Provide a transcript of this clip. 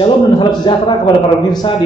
Shalom dan salam sejahtera kepada para pemirsa di